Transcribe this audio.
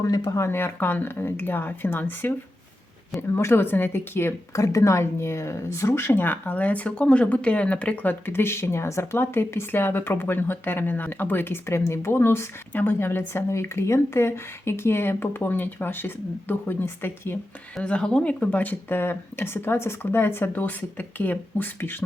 Непоганий аркан для фінансів. Можливо, це не такі кардинальні зрушення, але цілком може бути, наприклад, підвищення зарплати після випробувального терміну, або якийсь приємний бонус, або з'являться нові клієнти, які поповнять ваші доходні статті. Загалом, як ви бачите, ситуація складається досить таки успішно.